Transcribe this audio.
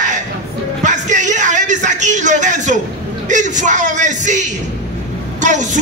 Parce que ye ayebisaki Lorenzo, une fois oréussir.